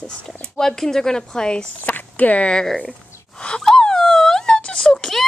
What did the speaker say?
Sister. Webkinz are gonna play soccer. Oh, that's just so cute.